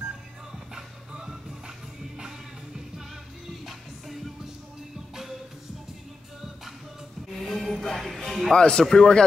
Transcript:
All right, so pre-workout.